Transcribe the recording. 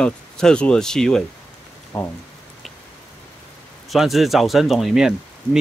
有特殊的气味哦，算是早生种里面。